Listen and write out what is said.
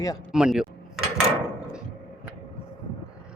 Common view.